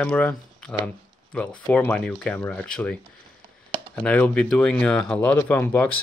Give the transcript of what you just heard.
Camera, well, for my new camera actually. And I will be doing a lot of unboxing.